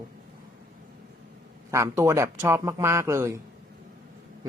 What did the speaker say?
สามตัวแบบชอบมาก ๆ เลย